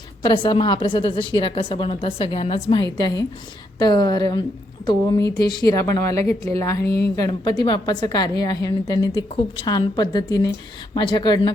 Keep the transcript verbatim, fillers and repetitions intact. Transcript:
प्रसाद, महाप्रसादाचा शिरा कसा बनवतात सगळ्यांनाच माहिती आहे. तर तो मी इथे शिरा बनवायला घेतलेला आहे आणि गणपती बाप्पाचं कार्य आहे आणि त्यांनी ते खूप छान पद्धतीने माझ्याकडनं.